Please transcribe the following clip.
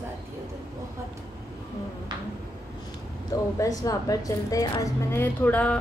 आती है उधर बहुत। तो बस वहाँ पर चलते हैं। आज मैंने थोड़ा।